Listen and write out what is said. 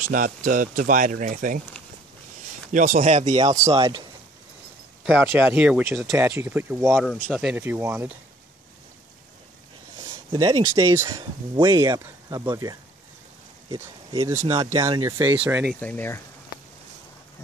It's not divided or anything. You also have the outside pouch out here, which is attached. You can put your water and stuff in if you wanted. The netting stays way up above you. It is not down in your face or anything there.